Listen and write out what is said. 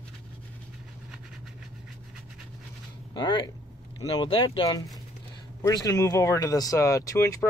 Alright, now with that done, we're just going to move over to this 2-inch brush.